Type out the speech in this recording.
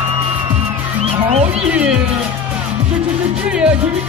Oh yeah! Yeah, here we